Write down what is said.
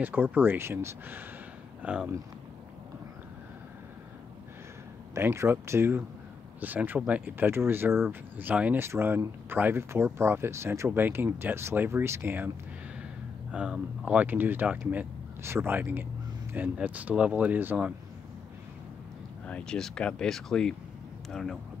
Corporations, bankrupt to the central bank, Federal Reserve, Zionist run, private for-profit central banking debt slavery scam. All I can do is document surviving it, and that's the level it is on. I just got basically, I don't know, a